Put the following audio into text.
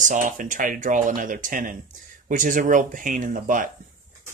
Off and try to draw another tenon, which is a real pain in the butt.